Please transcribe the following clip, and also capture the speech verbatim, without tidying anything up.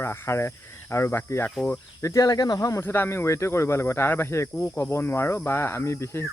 আশাৰে। আৰু বাকী আকৌ যেতিয়ালৈকে নহয়, মুঠতে আমি ৱেইটে কৰিব লাগিব, তাৰ বাহিৰে একো ক'ব নোৱাৰোঁ বা আমি বিশেষ।